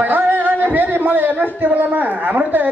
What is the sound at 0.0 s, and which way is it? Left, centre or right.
A man's voice, right.